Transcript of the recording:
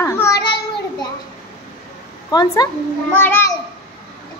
मरल मुर्दा। कौन सा? मरल।